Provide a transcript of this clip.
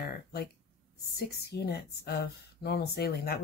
Like 6 units of normal saline. That